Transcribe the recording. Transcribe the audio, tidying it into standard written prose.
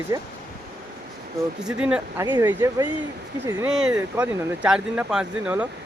তো কিছুদিন আগেই হয়েছে, ওই কিছুদিনই, কদিন হলো, 4 দিন না 5 দিন হলো।